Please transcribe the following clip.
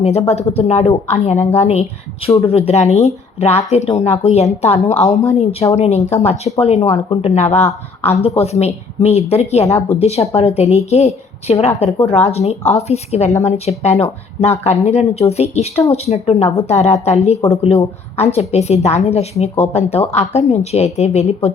మీద బతుకుతున్నాడు అని అనగానే, చూడు రుద్రాని, రాత్రి నువ్వు నాకు ఎంత అవమానించావో నేను ఇంకా మర్చిపోలేను అనుకుంటున్నావా? అందుకోసమే మీ ఇద్దరికి ఎలా బుద్ధి చెప్పాలో తెలియకే చివరాఖరకు రాజుని ఆఫీస్కి వెళ్ళమని చెప్పాను. నా కన్నీళ్లను చూసి ఇష్టం వచ్చినట్టు నవ్వుతారా తల్లి కొడుకులు అని చెప్పేసి ధాన్యలక్ష్మి కోపంతో అక్కడి నుంచి అయితే వెళ్ళిపోతుంది.